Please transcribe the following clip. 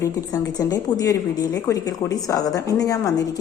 Tips and കിച്ചന്റെ പുതിയൊരു വീഡിയോയിലേക്ക് ഒരിക്കൽ കൂടി സ്വാഗതം. ഇന്ന് ഞാൻ വന്നിരിക്കുന്നത്